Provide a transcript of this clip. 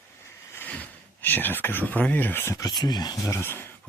Ще раз кажу, провірив, все працює. Зараз.